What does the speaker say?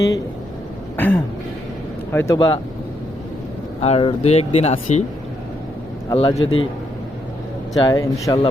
হয়তোবা আর দু একদিন আছি, আল্লাহ যদি চায় ইনশাল্লাহ।